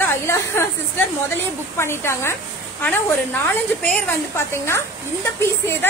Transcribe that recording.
Akila sister முதல்லயே book பண்ணிட்டாங்க. ஆனா ஒரு 4-5 பேர் வந்து பாத்தீங்கன்னா இந்த பீஸே தான்.